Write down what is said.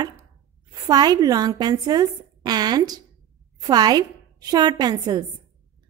5 long pencils and 5 short pencils.